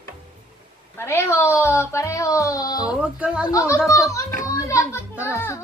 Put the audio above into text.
Pareho, pareho. Oh, huwag kang ano, Oh, wag dapat. Ano, dapat na. Tara.